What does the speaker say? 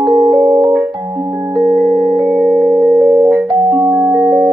(no speech)